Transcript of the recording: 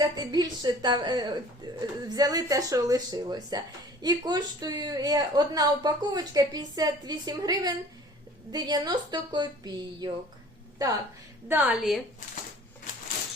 Взяти більше, та взяли те, що лишилося. І коштує одна упаковочка 58 гривень 90 копійок. Так, далі.